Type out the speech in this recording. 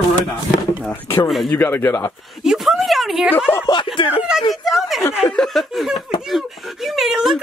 Corinna, you gotta get up. You put me down here. No, I didn't. How did I get down there then? You made it look